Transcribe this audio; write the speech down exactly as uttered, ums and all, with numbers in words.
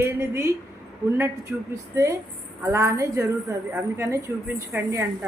లేనిది ఉన్నట్టు చూపిస్తే అలానే జరుగుతుంది. అందుకనే చూపించకండి అంటారు.